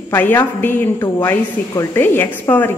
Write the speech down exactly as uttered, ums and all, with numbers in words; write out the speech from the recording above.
Phi of d into y is equal to x power.